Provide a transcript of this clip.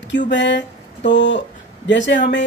Cube है तो जैसे हमें।